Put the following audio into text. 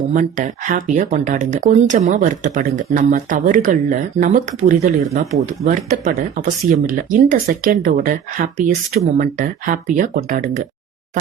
மொமெண்ட்டை ஹாப்பியா கொண்டாடுங்க. கொஞ்சமா வருத்தப்படுங்க. நம்ம தவறுகள்ல நமக்கு புரிதல் இருந்தா போதும், வருத்தப்பட அவசியம் இல்ல. இந்த செகண்டோட ஹாப்பியஸ்ட் மொமெண்ட்டை ஹாப்பியா கொண்டாடுங்க.